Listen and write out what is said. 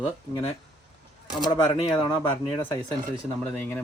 ഇങ്ങനെ നമ്മുടെ ഭരണി ഏതാണോ ആ ഭരണിയുടെ സൈസ് അനുസരിച്ച് നമ്മൾ ഇങ്ങനെ.